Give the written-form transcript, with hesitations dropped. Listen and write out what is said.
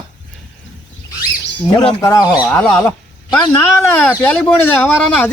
કેમ આમ કરાવો? હાલો હાલો. પણ ના હાલે, પેલી બોણી છે હવારાના.